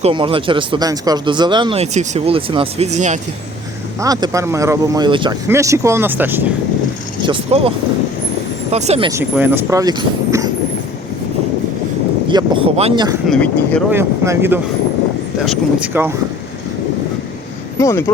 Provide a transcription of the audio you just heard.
Можна через Студентську аж до Зеленої, ці всі вулиці у нас відзняті. А тепер ми робимо і Личак. Мечникова у нас теж є. Частково. Та все Мечникова є насправді. Є поховання новітніх героїв на відео. Теж кому цікаво. Ну, не